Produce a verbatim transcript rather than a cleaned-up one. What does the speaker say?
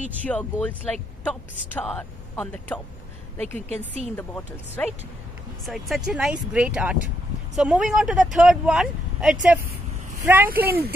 Reach your goals like top star on the top, like you can see in the bottles, right? So it's such a nice, great art. So moving on to the third one, it's a Franklin.